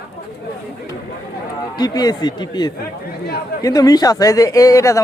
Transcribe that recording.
TPSC, TPSC কিন্তু মিশ আছে। এই যে এটা।